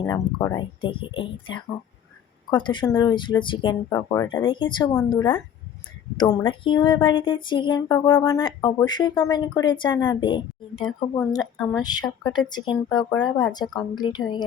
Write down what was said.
নিলাম কড়াই থেকে। এই দেখো কত সুন্দর হয়েছিল চিকেন পকোড়াটা, দেখেছো বন্ধুরা? তোমরা কীভাবে বাড়িতে চিকেন পকোড়া বানায় অবশ্যই কমেন্ট করে জানাবে। দেখো বন্ধুরা, আমার সব কটা চিকেন পকোড়া ভাজা কমপ্লিট হয়ে গেছে।